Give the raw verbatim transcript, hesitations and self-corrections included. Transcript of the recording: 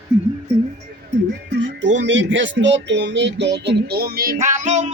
তুমি ভেস্ত, তুমি দোজখ, তুমি ভালো।